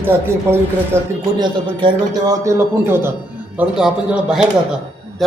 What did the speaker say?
असतील, फळ विक्रेते असतील, कोणी असतात, पण कॅरीबॅग तेव्हा ते लपवून ठेवतात. परंतु आपण जेव्हा बाहेर जाता.